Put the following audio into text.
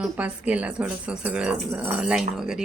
Pass केला थोडंसं सगळं लाईन वगैरे.